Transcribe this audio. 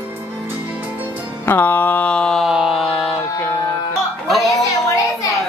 Oh, okay. Oh, what is it? What is it?